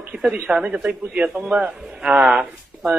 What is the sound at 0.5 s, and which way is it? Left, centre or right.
A man's voice, centre.